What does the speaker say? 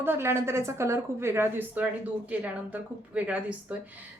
धरल्यानंतर याचा कलर खूप वेगळा दिसतोय आणि दूर केल्यानंतर खूप वेगळा दिसतोय.